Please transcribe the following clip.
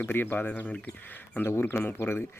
பெரிய பாதை தாங்க இருக்குது அந்த ஊருக்கு நம்ம போகிறது.